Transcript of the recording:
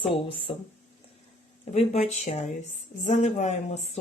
Соусом. Вибачаюсь, заливаємо.